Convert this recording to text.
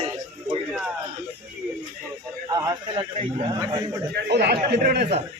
ಹೌದು, ಹಾಸ್ಟೆಲ್ ಎದುರುಗಡೆ ಸರ್.